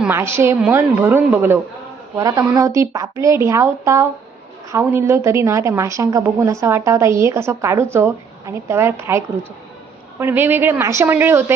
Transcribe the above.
मासे मन भरून बघलो. पोरा तर म्हणत होती पापलेट ह्याव ताव खाऊन इल्लो तरी ना त्या माशांका बघून असा वाटा होता एक असो काढूचो आणि तव्यावर फ्राय करूचो. पण वेगवेगळे मासे मंडळी होते.